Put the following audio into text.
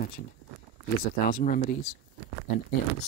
Mentioned. He gives 1,000 remedies, and